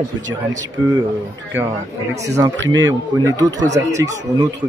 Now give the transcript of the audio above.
On peut dire un petit peu, en tout cas avec ces imprimés, on connaît d'autres articles sur une autre